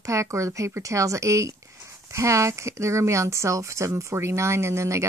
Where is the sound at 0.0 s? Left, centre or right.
Right.